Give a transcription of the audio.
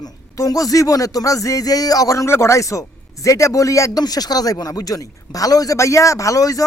তোমার জীবনে তোমরা যে যে অঘটনগুলো ঘটাইছো, যেটা বলি একদম শেষ করা যাইব না, বুঝছো নি? ভালো হয়েছে ভাইয়া, ভালো হয়েছ।